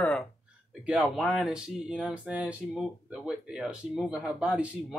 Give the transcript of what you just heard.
The girl whining, she, you know what I'm saying? She move the way, you know, she moving her body, she